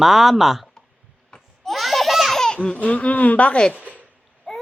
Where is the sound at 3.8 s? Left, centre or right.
Right.